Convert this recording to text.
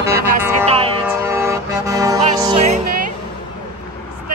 Нас вітають машини.